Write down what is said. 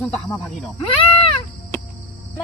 তো হামা ভাগি ন।